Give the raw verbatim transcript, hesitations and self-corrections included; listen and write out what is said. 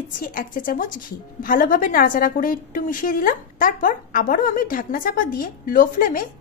দিচ্ছি এক চা চামচ ঘি। ভালোভাবে নাড়াচাড়া করে একটু মিশিয়ে দিলাম। তারপর আবারও আমি ঢাকনা চাপা দিয়ে লো ফ্লেমে।